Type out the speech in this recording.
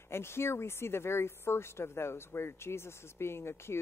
And here we see the very first of those where Jesus is being accused.